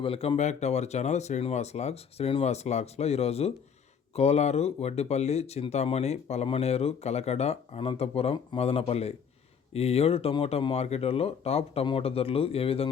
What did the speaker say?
Welcome back to our channel Srinivas vlogs. Srinivas లాగ్స్లో ఈరోజు కోలారు, వడ్డిపల్లి, చింతామణి, పలమనేరు, కలకడ, అనంతపురం, మదనపల్లి ఈ 7 tomato మార్కెట్లలో టాప్ టమోటా ధరలు ఏ విధంగా.